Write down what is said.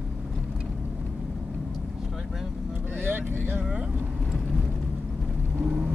Straight round and over there. Yeah, keep going round.